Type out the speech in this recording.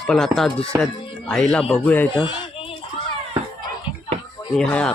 पण आता दुसऱ्या आईला बघूया इथं. मी आहे.